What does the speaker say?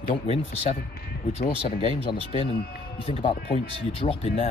We don't win for 7. We draw 7 games on the spin, and you think about the points you drop in there.